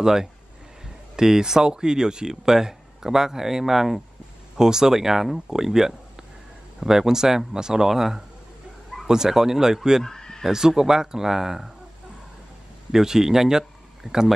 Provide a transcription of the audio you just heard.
Dày. Thì sau khi điều trị về, các bác hãy mang hồ sơ bệnh án của bệnh viện về Quân xem, và sau đó là Quân sẽ có những lời khuyên để giúp các bác là điều trị nhanh nhất căn bệnh.